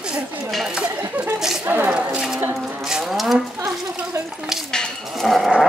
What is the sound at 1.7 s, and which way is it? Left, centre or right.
Speech, right.